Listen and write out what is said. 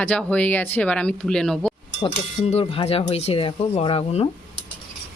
ভাজা হয়ে গেছে, এবার আমি তুলে নেবো। কত সুন্দর ভাজা হয়েছে দেখো বড়াগুলো।